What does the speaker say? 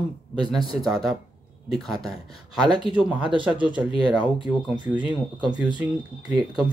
Business से ज़्यादा दिखाता है। हालांकि जो महादशा जो चल रही है राहु की, वो कंफ्यूजिंग।